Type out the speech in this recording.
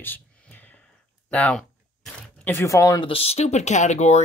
Now, if you fall into the stupid category,